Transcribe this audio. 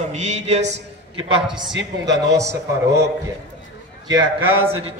Famílias que participam da nossa paróquia, que é a casa de